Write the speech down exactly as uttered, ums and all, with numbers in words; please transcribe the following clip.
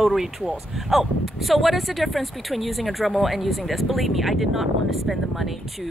Rotary tools. Oh, so what is the difference between using a Dremel and using this? Believe me, I did not want to spend the money to